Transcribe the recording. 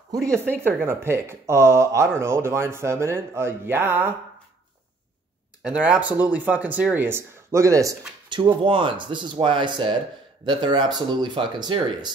Who do you think they're going to pick? I don't know, Divine Feminine? Yeah. And they're absolutely fucking serious. Look at this. Two of Wands. This is why I said that they're absolutely fucking serious.